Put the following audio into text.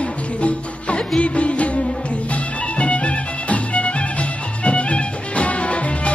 يمكن حبيبي يمكن.